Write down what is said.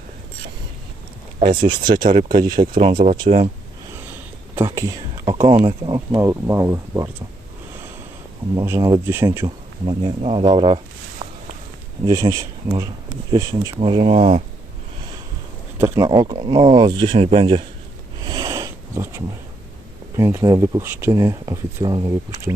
A jest już trzecia rybka dzisiaj, którą zobaczyłem. Taki okonek, o, mały, mały bardzo. Może nawet 10. No nie, no dobra. 10 może, 10 może ma. Tak na oko, no z 10 będzie. Zobaczymy. Piękne wypuszczenie, oficjalne wypuszczenie.